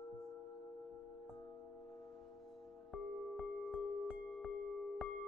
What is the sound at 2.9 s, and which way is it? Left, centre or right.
Music, centre.